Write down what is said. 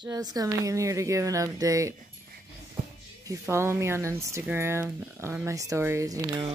Just coming in here to give an update. If you follow me on Instagram, on my stories, you know.